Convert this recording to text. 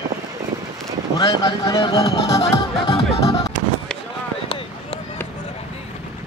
ଘୁରାଇ ମାରିଥିଲେ ଏବଂ।